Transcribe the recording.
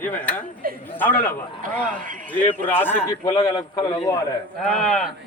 ఏమే ఆవిడలవ్వ రేపు రాత్రికి పొలగల పోవాలి.